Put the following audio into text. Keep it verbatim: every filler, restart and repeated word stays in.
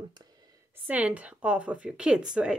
sand off of your kit. So